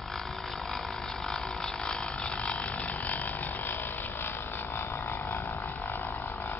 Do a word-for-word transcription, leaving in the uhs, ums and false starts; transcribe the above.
(no speech)